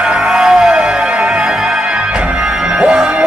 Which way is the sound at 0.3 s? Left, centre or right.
Centre.